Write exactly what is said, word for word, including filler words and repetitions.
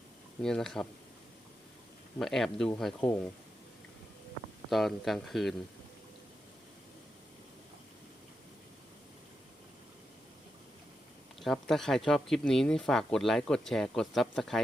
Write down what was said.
เนี่ยนะครับ มาแอบดูหอยโข่ง ตอนกลางคืน ครับ ถ้าใครชอบคลิปนี้นี่ฝากกดไลค์ กดแชร์ กด ซับสไครบ์